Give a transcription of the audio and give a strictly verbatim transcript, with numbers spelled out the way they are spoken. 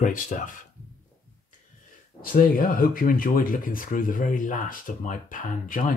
Great stuff. So there you go. I hope you enjoyed looking through the very last of my Pangina.